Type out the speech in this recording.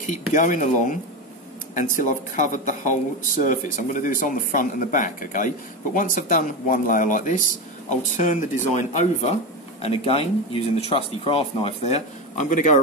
Keep going along until I've covered the whole surface. I'm going to do this on the front and the back, okay? But once I've done one layer like this, I'll turn the design over, and again, using the trusty craft knife there, I'm going to go